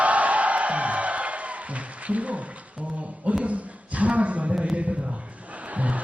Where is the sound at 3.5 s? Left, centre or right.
Right.